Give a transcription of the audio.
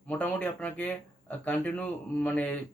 মোটামুটি আপনাকে কন্টিনিউ মানে।